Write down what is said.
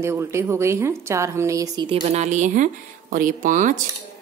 उल्टे हो गए हैं, 4 हमने ये सीधे बना लिए हैं और ये 5।